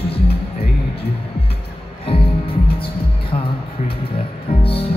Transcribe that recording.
In ages, handprints in concrete at the